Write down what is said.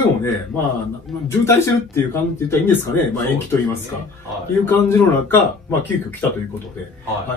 もね、まあ、渋滞してるっていう感じって言ったらいいんですかね。まあ、延期と言いますか。いう感じの中、まあ、急遽来たということで、はい。